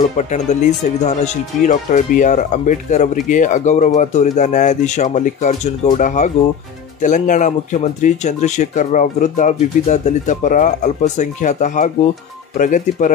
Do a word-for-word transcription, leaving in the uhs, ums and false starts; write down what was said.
ಪಟ್ಟಣದಲ್ಲಿ ಸಂವಿಧಾನ ಶಿಲ್ಪಿ doctor B R Ambedkar ಅವರಿಗೆ ಅಗೌರವ ತೋರಿದ ನ್ಯಾಯಾಧೀಶ ಮಲ್ಲಿಕಾರ್ಜುನ್ ಗೌಡ ಹಾಗೂ ತೆಲಂಗಾಣ ಮುಖ್ಯಮಂತ್ರಿ ಚಂದ್ರಶೇಖರ್ ರಾವ್ ವಿರುದ್ಧ ವಿವಿಧ ದಲಿತ ಪರ, ಅಲ್ಪಸಂಖ್ಯಾತ ಹಾಗೂ ಪ್ರಗತಿಪರ.